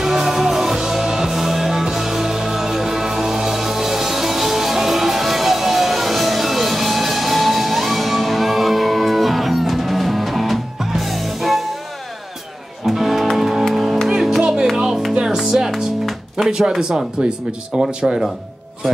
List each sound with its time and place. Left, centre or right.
0.0 s music: centre
12.8 s music: centre
16.4 s speech: centre